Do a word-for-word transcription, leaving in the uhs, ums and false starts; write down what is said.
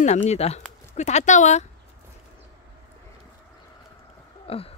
납니다. 그 다 따와. 어.